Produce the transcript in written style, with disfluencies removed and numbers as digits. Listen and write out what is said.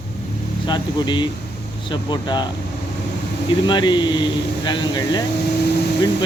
சாத்துக்குடி, சப்போட்டா இது மாதிரி ரகங்களில்.